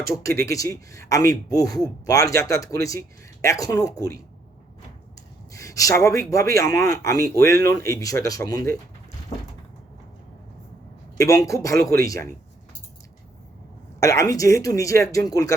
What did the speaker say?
চক্ষে দেখেছি, আমি বহুবার যাতায়াত করেছি, এখনও করি। স্বাভাবিকভাবেই আমি ওয়েল নোন এই বিষয়টা সম্বন্ধে এবং খুব ভালো করেই জানি। আর আমি যেহেতু নিজে একজন কলকাতা।